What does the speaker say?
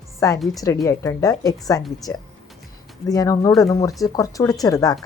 Sandwich ready ആയിട്ടുണ്ട്, egg sandwich. ഇത് ഞാൻ ഒന്നുകൂടെ ഒന്ന് മുറിച്ച് കുറച്ചുകൂടി ചെറുതാക്കാം.